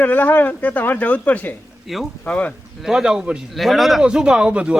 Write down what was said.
ચડેલા હોય તે તમારે જવું જ પડશે. એવું? હવે. તો જ આવવું પડશે. મને લે હેડો. ઓછું ભાવ બધું.